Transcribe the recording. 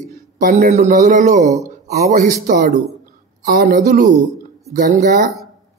12 నదులలో ఆవహిస్తాడు. ఆ నదులు గంగా,